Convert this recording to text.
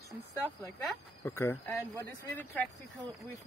And stuff like that. Okay. And what is really practical with